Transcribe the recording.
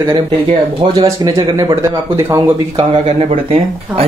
करें, ठीक है। बहुत जगह सिग्नेचर करने पड़ते हैं, मैं आपको दिखाऊंगा अभी कि कहाँ कहाँ करने पड़ते हैं।